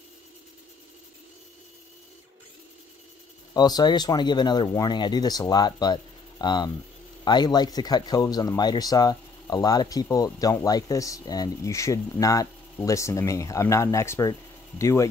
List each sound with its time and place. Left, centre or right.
3.5 s speech: centre